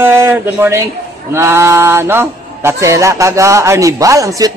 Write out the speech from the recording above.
Good morning. Mga, ano, Katsela kag Arnibal, ang sweet.